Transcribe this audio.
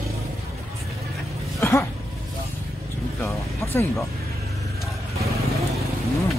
재밌다. 학생인가?